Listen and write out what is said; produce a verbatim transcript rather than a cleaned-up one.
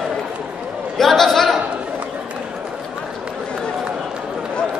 Ya da sana.